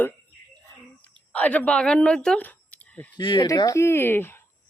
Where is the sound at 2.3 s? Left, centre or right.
Left.